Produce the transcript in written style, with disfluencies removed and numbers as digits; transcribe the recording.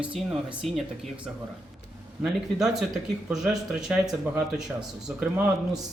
Самостійного гасіння таких загорань. На ліквідацію таких пожеж втрачається багато часу. Зокрема, одну з